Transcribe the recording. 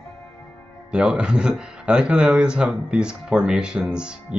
I like how they always have these formations.